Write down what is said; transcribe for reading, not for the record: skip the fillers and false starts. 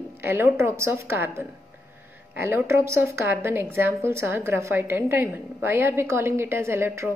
Allotropes of carbon. Allotropes of carbon examples are graphite and diamond. Why are we calling it as